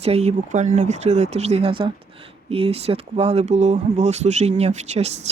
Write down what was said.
Її буквально відкрили тиждень назад і святкували, було богослужіння в честь.